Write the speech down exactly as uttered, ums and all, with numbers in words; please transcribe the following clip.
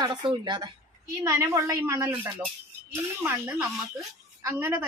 തടസ്സവും ഇല്ലാതെ. ഈ നനവുള്ള ഈ മണലുണ്ടല്ലോ, ഈ മണ്ണ് നമുക്ക് അങ്ങനെ.